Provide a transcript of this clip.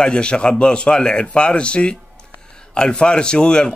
Kaja Sheikh Abdullah Saleh Al-Farisi. Al-Farisi huyu.